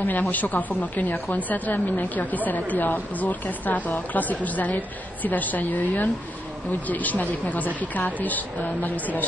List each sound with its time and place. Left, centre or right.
0.0 s a woman's voice: left